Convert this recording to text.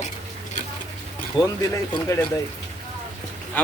Phone দিলেই phone কেটে দেয়।